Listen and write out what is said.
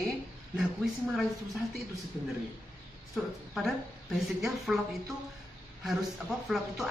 Lah, kuwi sih malah susah itu sebenarnya. So, padahal basicnya vlog itu harus apa, vlog itu.